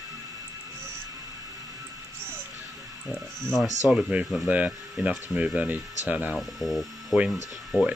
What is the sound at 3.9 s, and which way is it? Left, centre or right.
Speech, centre.